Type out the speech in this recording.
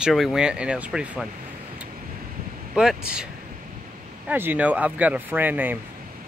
Sure, we went and it was pretty fun. But as you know, I've got a friend named